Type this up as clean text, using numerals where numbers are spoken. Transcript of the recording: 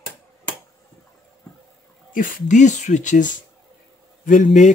If these switches will make